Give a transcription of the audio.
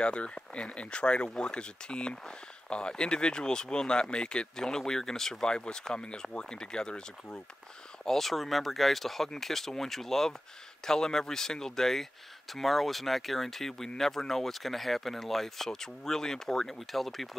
Together and try to work as a team. Individuals will not make it. The only way you're going to survive what's coming is working together as a group. Also remember, guys, to hug and kiss the ones you love. Tell them every single day. Tomorrow is not guaranteed. We never know what's going to happen in life, so it's really important that we tell the people